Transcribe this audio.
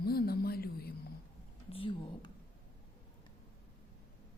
Ми намалюємо дзьоб.